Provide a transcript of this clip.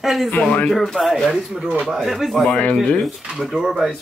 That is Madora Bay. That is Madora Bay. That was By Andrew. Madora Bay's.